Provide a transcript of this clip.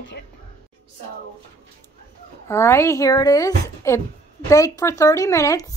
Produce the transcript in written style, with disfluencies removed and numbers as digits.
So, all right, here it is. It baked for 30 minutes.